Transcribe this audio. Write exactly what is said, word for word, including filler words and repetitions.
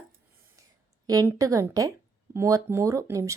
ಎಂಟು ಗಂಟೆ ಮೂವತ್ತ್ಮೂರು ನಿಮಿಷ.